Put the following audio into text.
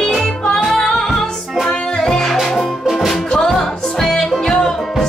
Keep on smiling, 'cause when you're